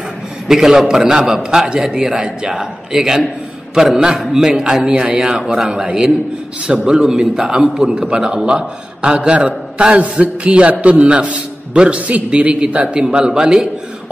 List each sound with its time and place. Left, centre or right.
0.5 s a man's voice: centre